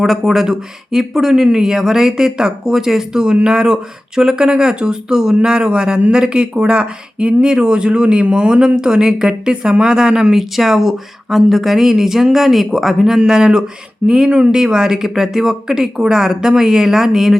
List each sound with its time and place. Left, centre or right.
0.0 s speech: centre
10.3 s speech: centre